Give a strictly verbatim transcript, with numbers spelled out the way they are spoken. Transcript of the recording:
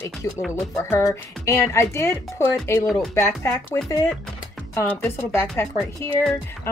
A cute little look for her. And I did put a little backpack with it. Um, this little backpack right here.